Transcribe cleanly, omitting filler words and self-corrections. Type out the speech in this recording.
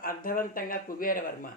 అర్థవంతంగా కుబేరవర్మ.